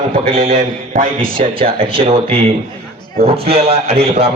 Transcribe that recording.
पकडलेले आहे. पाय दिशाच्या ॲक्शनवरती पोहोचलेला अनिल ब्राह्मण.